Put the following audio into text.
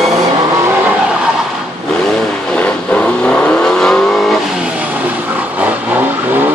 (no speech)